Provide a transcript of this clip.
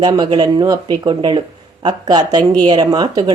ಮಗಳನ್ನು ಅಪ್ಪಿಕೊಂಡಳು. ಅಕ್ಕ ತಂಗಿಯರ ಮಾತುಗಳ.